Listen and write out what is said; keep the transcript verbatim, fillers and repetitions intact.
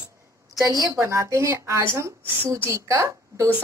चलिए बनाते हैं आज हम सूजी का डोसा।